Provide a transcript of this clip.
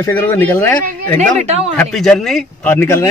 फिक्र को निकल रहे हैं एकदम हैप्पी जर्नी और निकल रहे हैं।